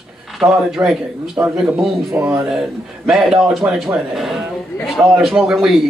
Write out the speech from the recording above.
Started drinking. We started drinking Boone's Fund and Mad Dog 2020 and started smoking weed.